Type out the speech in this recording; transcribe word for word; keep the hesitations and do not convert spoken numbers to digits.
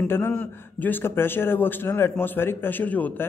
Internal जो इसका pressure है वो external atmospheric pressure जो होता है।